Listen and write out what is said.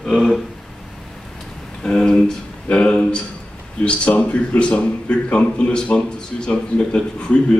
And at least some people, some big companies want to see something like that for FreeBSD.